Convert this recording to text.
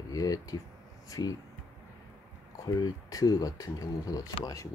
자리에 difficult 같은 형용사 넣지 마시고.